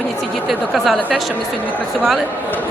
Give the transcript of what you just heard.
Ці діти доказали те, що вони сьогодні відпрацювали.